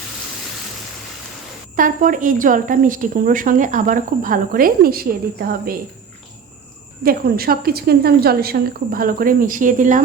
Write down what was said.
তারপর এই জলটা মিষ্টি কুমড়োর সঙ্গে আবারও খুব ভালো করে মিশিয়ে দিতে হবে। দেখুন, সব কিছু কিন্তু আমি জলের সঙ্গে খুব ভালো করে মিশিয়ে দিলাম।